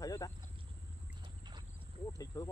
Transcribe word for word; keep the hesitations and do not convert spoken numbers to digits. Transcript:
ត្រីតាអូត្រីឈើ។